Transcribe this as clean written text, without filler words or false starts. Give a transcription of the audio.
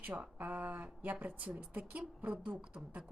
Що я працюю з таким продуктом,